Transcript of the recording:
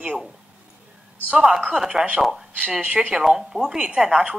业务。索瓦克的转手使雪铁龙不必再拿出。